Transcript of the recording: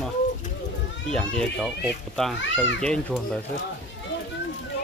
Ib yam ces cov ua puas tas xyaw nceb ntsuag ntawd xwb.